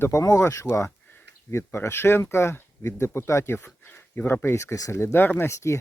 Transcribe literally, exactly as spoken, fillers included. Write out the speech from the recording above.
Допомога йшла від Порошенка, від депутатів Європейської солідарності.